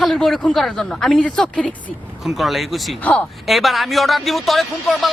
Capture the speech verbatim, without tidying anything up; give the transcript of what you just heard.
খালুর বউরে খুন করার জন্য আমি নিজের চোখে দেখছি। খুন করার লাগি কইছি? হ। এবার আমি অর্ডার দিব, তরে খুন করবার।